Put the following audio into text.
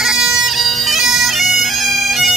(no speech)